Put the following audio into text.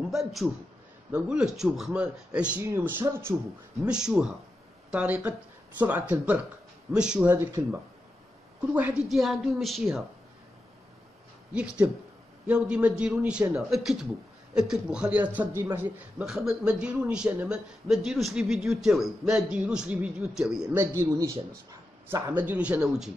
ومن بعد تشوفوا، ما نقول لك تشوف 20 يوم شهر تشوفوا، مشوها طريقه بسرعة البرق، مشوا هذه الكلمة، كل واحد يديها عنده يمشيها، يكتب يا ودي ما ديرونيش أنا، اكتبوا اكتبوا خليها تصدي، ما ديرونيش أنا، ما ديروش les vidéos تاوعي، ما ديروش les vidéos تاوعي، ما ديرونيش أنا، سبحان صح، ما ديرونيش أنا وجهي.